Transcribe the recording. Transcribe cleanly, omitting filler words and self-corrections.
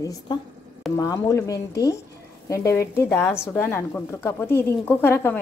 ఇస్తా. మామూలు మెంతి ఎండబెట్టి దాసుడు అని అనుకుంటారు, కాకపోతే ఇది ఇంకొక రకమైన.